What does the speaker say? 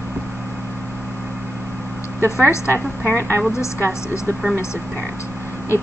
The first type of parent I will discuss is the permissive parent. A